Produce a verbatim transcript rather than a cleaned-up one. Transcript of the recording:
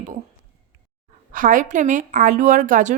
High ফ্লেমে আলু আর গাজর।